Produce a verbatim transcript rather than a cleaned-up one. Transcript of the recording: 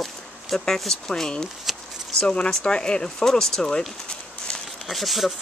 The back is plain. So when I start adding photos to it, I can put a